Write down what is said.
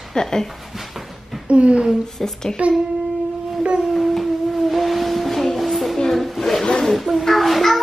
Uh-oh. Sister. Okay, sit down if you won't let me.